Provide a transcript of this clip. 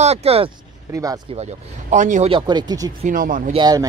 Kösz! Ribárszki vagyok. Annyi, hogy akkor egy kicsit finoman, hogy elmenj.